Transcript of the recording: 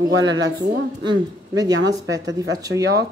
Uguale alla tua? Vediamo, aspetta, ti faccio gli occhi.